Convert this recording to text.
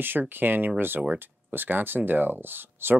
Glacier Canyon Resort, Wisconsin Dells.